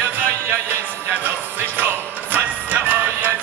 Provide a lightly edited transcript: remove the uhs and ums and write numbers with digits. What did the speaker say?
Я есть нябёсы шоу, заспявае.